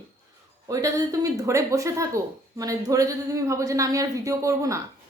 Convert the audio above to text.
ওইটা যদি তুমি ধরে বসে থাকো, মানে ধরে যদি তুমি ভাবো যে না আমি আর ভিডিও করব না।